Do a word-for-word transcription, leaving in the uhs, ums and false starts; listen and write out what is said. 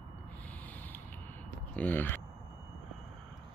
Yeah.